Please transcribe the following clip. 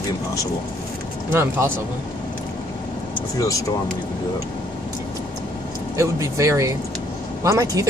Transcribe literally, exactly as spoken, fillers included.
Be impossible. Not impossible. If you're the storm, you can do it. It would be very... Why my teeth